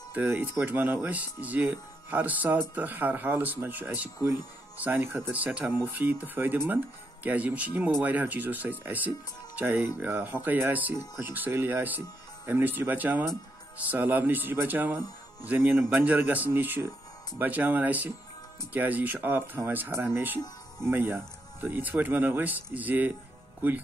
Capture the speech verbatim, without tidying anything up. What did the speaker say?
تہٕ یِتھ پٲٹھۍ وَنو أسۍ زِ ہر ساتہٕ تہٕ ہر حالَس منٛز چھُ اَسہِ کُلۍ سانہِ خٲطرٕ سٮ۪ٹھاہ مُفیٖد تہٕ فٲیدٕ منٛد، کیٛازِ یِم چھِ یِمو واریاہو چیٖزو سۭتۍ اَسہِ، چاہے ہۄکھے آسہِ، خۄشِک سٲلی آسہِ، اَمہِ نِش تہِ چھِ بَچاوان، سہلاب نِش تہِ چھِ بَچاوان، زٔمیٖن بنجر گژھنہٕ نِش چھِ بَچاوان اَسہِ، کیٛازِ یہِ چھُ آب تھاوان اَسہِ ہر ہمیشہِ مہیا۔ تہٕ یِتھ پٲٹھۍ وَنو أسۍ زِ کُلۍ۔